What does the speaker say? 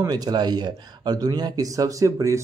में चलाई है और दुनिया की सबसे बड़ी।